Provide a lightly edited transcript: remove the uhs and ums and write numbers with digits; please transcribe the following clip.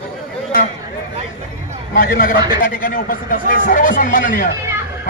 माजी नगराध्यक्ष, या ठिकाणी उपस्थित असलेले सर्व सन्माननीय.